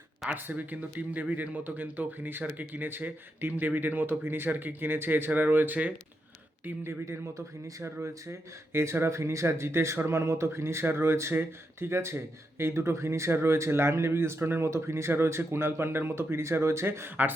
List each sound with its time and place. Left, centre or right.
0.3 s speech: right
6.8 s speech: right